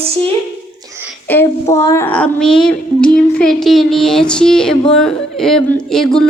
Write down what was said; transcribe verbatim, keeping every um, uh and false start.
এরপর আমি ডিম ফেটিয়ে নিয়েছি। এবার এগুলো।